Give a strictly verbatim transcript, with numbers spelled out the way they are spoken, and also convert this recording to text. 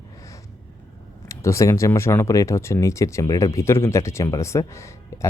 তো second chamber সরানোর পরে এটা হচ্ছে নিচের চেম্বার, এটার ভিতরে কিন্তু একটা চেম্বার আছে। আর।